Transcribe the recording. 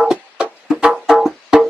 (no speech)